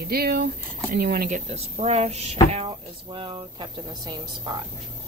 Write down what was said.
You do, and you want to get this brush out as well, kept in the same spot.